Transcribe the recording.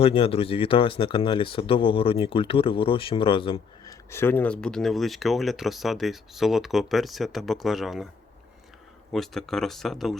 Доброго дня, друзі! Вітаю вас на каналі Садово-городньої культури «Вирощуємо разом». Сьогодні у нас буде невеличкий огляд розсади солодкого перця та баклажана. Ось така розсада.